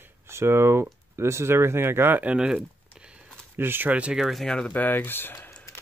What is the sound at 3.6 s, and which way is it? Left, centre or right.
Speech, right.